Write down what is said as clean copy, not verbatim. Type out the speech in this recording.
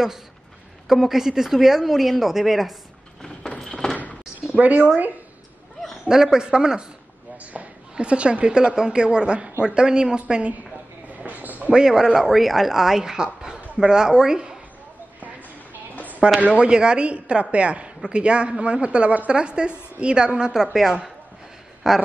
Como que si te estuvieras muriendo, de veras. Ready, Ori? Dale pues, vámonos. Esta chanclita la tengo que guardar. Ahorita venimos, Penny. Voy a llevar a la Ori al IHOP, ¿verdad, Ori? Para luego llegar y trapear. Porque ya no me falta lavar trastes y dar una trapeada.